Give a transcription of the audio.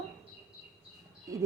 ఇది.